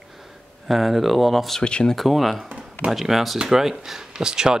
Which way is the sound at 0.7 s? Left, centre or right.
Centre.